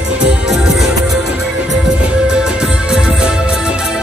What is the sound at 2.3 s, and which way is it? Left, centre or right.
Music, centre.